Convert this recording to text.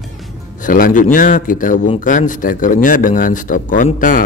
Selanjutnya kita hubungkan stekernya dengan stop kontak.